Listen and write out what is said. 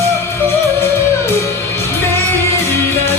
내일이.